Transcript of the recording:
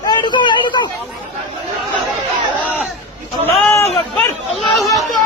আল্লাহু আকবার।